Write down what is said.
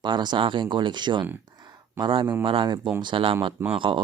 Para sa aking koleksyon. Maraming marami pong salamat, mga ka.